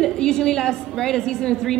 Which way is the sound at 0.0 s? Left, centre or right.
Centre.